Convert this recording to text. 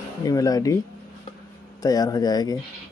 Email ID तैयार हो जाएगी।